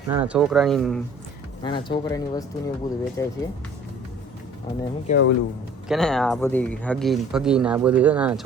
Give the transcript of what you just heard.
નાના છોકરાની વસ્તુની એવું બધું વેચાય છે. અને શું કહેવાય ઓલું કે ને, આ બધી હગી ફગી ને આ બધું છે નાના.